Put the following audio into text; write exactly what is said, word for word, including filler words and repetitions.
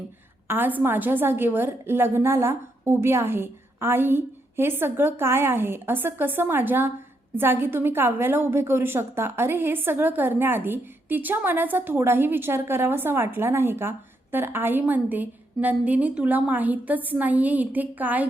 आज माझ्या जागेवर लग्नाला उभी आहे. आई, हे सगळं काय आहे? असं कसं माझ्या जागी तुम्ही काव्याला उभे करू शकता? अरे, हे सगळं करण्याआधी तिच्या मनाचा थोडाही विचार करावासा वाटला नाही का? तर आई म्हणते, नंदिनी, तुला माहीतच नाहीये इथे काय.